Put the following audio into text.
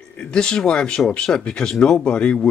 This is why I'm so upset, because nobody